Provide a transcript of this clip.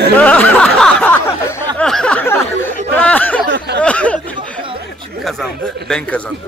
Kim kazandı? Ben kazandım.